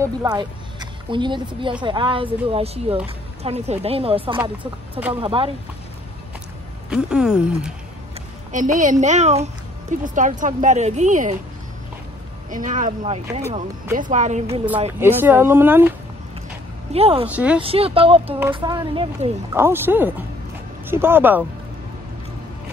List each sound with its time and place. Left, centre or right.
0.0 s speech: centre
6.9 s speech: centre
8.5 s a woman's voice: right
12.4 s a woman's voice: right
15.0 s speech: centre
16.9 s speech: centre
17.3 s speech: centre
17.6 s speech: centre